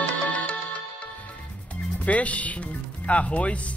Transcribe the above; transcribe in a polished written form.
Peixe, arroz.